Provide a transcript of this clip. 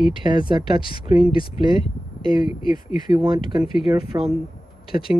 It has a touch screen display. If you want to configure from touching.